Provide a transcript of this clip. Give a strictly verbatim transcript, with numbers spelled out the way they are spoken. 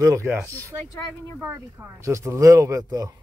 Little gas. Just like driving your Barbie car. Just a little bit though.